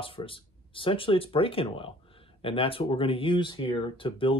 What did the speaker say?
Essentially, it's break-in oil, and that's what we're going to use here to build.